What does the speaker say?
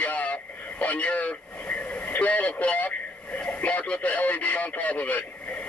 On your 12 o'clock, marked with the LED on top of it.